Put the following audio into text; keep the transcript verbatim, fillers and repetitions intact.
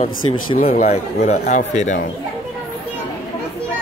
I can see what she look like with her outfit on.